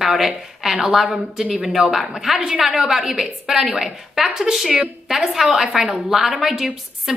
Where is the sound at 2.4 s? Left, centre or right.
Centre.